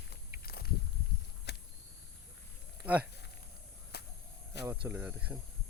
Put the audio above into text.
আয়, আবার চলে যায়, দেখছেন।